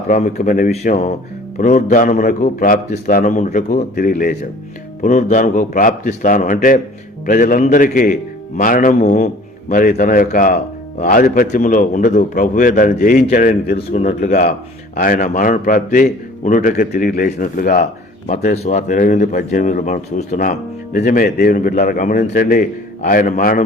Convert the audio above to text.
ప్రాముఖ్యమైన విషయం పునరుద్ధానమునకు ప్రాప్తి స్థానం ఉండుటకు తిరిగి లేచాడు. పునరుద్ధానముకు ప్రాప్తి స్థానం అంటే ప్రజలందరికీ మరణము మరి తన యొక్క ఆధిపత్యములో ఉండదు, ప్రభువే దాన్ని జయించాడని తెలుసుకున్నట్లుగా ఆయన మరణ ప్రాప్తి ఉండుటకు తిరిగి లేచినట్లుగా మత్తయి సువార్త 28:18 మనం చూస్తున్నాం. నిజమే, దేవుని బిడ్డలారా గమనించండి, ఆయన మరణం.